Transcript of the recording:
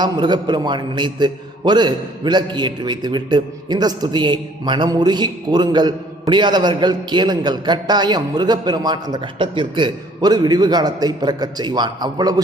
முருகப்பெருமானை நினைத்து ஒரு விளக்கு ஏற்றி வைத்துவிட்டு இந்த ஸ்துதியை மனமுருகி கூறுங்கள். முடியாதவர்கள் கேளுங்கள். கட்டாயம் முருகப்பெருமான் அந்த கஷ்டத்திற்கு ஒரு விடிவு காலத்தை பிறக்கச் செய்வான். அவ்வளவு.